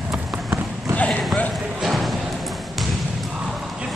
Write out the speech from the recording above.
Hey, bro.